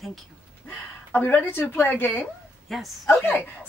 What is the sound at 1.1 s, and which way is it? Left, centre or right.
A woman's voice, left.